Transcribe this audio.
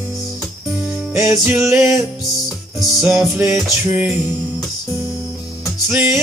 As your lips I softly trace. Slip.